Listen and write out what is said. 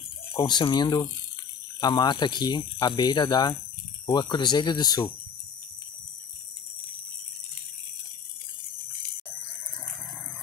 Consumindo a mata aqui à beira da Rua Cruzeiro do Sul.